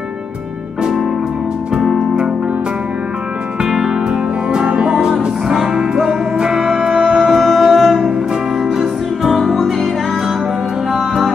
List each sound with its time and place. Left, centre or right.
3.6 s music: centre
7.2 s music: centre
10.9 s music: centre